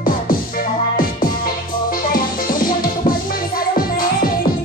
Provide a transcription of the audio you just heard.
(no speech)